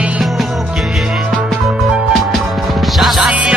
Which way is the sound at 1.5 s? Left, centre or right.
Centre.